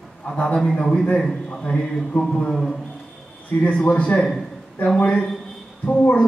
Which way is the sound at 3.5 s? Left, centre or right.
Left.